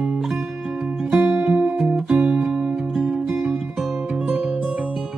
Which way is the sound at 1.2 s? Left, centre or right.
Centre.